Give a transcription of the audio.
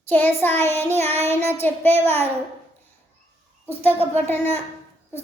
చేశాయని ఆయన చెప్పేవారు. పుస్తక పఠన.